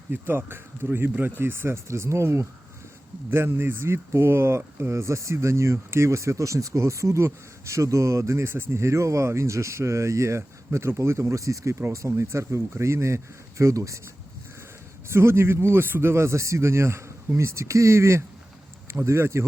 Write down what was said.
І так, дорогі браті і сестри, знову денний звіт по засіданню Києво-Святошинського суду щодо Дениса Снігирьова, він же ж є митрополитом Російської православної церкви в Україні Феодосій. Сьогодні відбулось судове засідання у місті Києві о 9.